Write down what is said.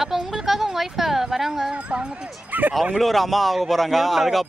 அப்போ உங்களுக்காக உங்க ஒய்ஃப் வராங்க, அப்போ அவங்க பேச்சு. அவங்களும் ஒரு அம்மா ஆக போறாங்க, அதுக்கப்புறம்.